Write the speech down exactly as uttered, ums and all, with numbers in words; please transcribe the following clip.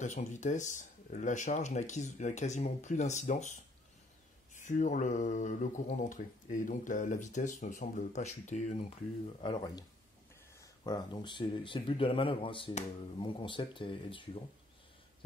De vitesse, la charge n'a quasiment plus d'incidence sur le, le courant d'entrée. Et donc la, la vitesse ne semble pas chuter non plus à l'oreille. Voilà, donc c'est le but de la manœuvre, hein, c'est, euh, mon concept est, est le suivant.